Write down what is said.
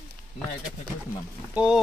না, এটা ফেঁকে। ও।